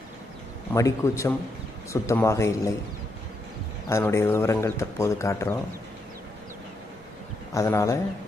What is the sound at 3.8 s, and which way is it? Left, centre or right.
A man's voice, centre.